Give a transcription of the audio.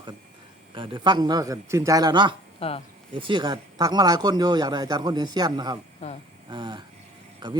ก็ได้ฟังเนาะก็ชื่นใจแล้วเนาะ ค่ะ FC ก็ทักมาหลายคนอยู่อยากได้อาจารย์คนเดียนเซียนนะครับ ค่ะ ก็มี